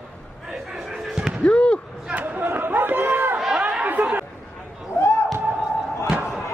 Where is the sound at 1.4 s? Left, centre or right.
Left.